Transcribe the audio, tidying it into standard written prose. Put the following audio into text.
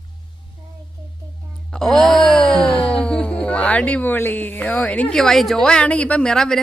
ഓ, അടിപൊളി. ഓ, എനിക്ക് വയ്യ. ജോ ആണെങ്കിൽ ഇപ്പൊ മിറ.